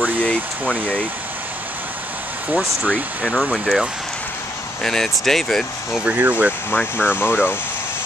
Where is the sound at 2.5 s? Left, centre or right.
Right.